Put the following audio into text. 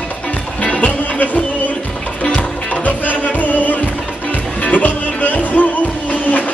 با من بخون، دختر بمون، با من بخون.